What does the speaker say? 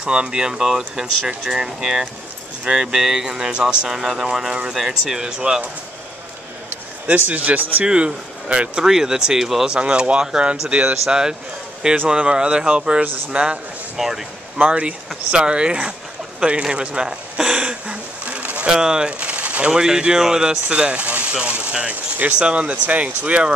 Colombian boa constrictor in here. It's very big, and there's also another one over there too as well. This is just two or three of the tables. I'm going to walk around to the other side. Here's one of our other helpers, it's Matt. Marty. Marty, sorry. I thought your name was Matt. And what are you doing with us today? I'm selling the tanks. You're selling the tanks. We have